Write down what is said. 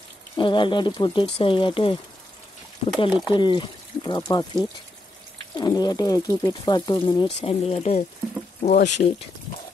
I already put it, so you have to put a little drop of it and you have to keep it for 2 minutes and you have to wash it.